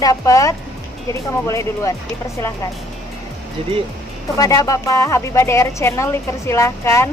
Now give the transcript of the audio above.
Dapat, jadi kamu boleh duluan, dipersilahkan. Jadi kepada Bapak Habib ADR Channel dipersilahkan.